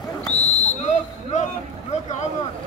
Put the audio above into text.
Block block block يا عمر.